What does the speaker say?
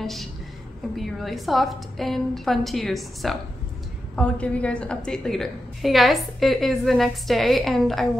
And be really soft and fun to use. So I'll give you guys an update later. Hey guys, it is the next day and I